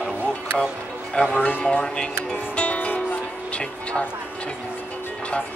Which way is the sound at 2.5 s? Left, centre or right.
Left.